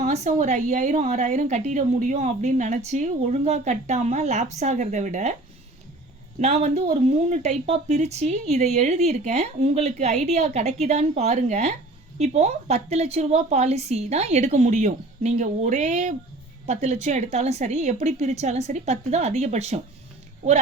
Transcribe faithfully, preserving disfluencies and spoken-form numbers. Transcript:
மாதம் ஒரு ஐயாயிரம் ஆறாயிரம் கட்டிட முடியும் அப்படின்னு நினச்சி ஒழுங்காக கட்டாமல் லாப்ஸ் ஆகிறத விட, நான் வந்து ஒரு மூணு டைப்பாக பிரித்து இதை எழுதியிருக்கேன். உங்களுக்கு ஐடியா கிடைக்குதான்னு பாருங்கள். இப்போது பத்து லட்ச ரூபா பாலிசி தான் எடுக்க முடியும். நீங்கள் ஒரே பத்து லட்சம் எடுத்தாலும் சரி, எப்படி பிரித்தாலும் சரி, பத்து தான் அதிகபட்சம். ஒரு.